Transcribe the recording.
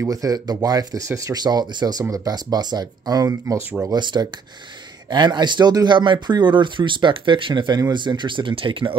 With it, the wife, the sister saw it. They sell some of the best busts I've owned, most realistic. And I still do have my pre-order through Specfiction if anyone's interested in taking it